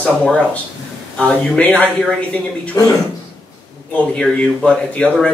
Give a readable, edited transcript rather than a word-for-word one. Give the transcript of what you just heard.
Somewhere else. You may not hear anything in between, won't hear you, but at the other end.